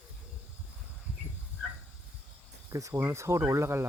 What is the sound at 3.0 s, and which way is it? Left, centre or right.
Speech, right.